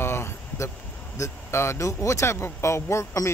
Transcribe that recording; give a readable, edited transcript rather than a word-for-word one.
What type of work? I mean,